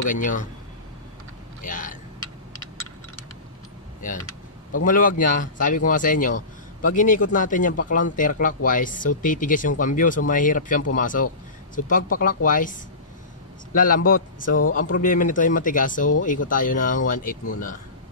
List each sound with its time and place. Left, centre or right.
0.1 s speech: left
1.6 s speech: left
4.8 s speech: left
13.7 s speech: left